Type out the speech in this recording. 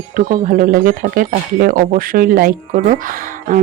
একটুকু ভালো লেগে থাকে তাহলে অবশ্যই লাইক করো।